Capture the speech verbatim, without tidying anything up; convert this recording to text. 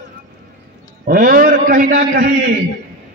और कहीं ना कहीं।